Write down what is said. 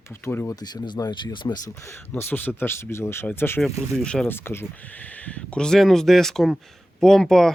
Повторюватися, не знаю, чи є смисл. Насоси теж собі залишаю. Це, що я продаю, ще раз скажу. Корзину з диском, помпа.